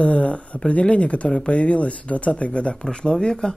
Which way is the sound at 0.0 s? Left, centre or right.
Left.